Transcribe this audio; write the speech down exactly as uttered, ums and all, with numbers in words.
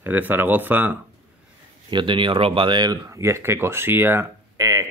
Es de Zaragoza. Yo he tenido ropa de él y es que cosía.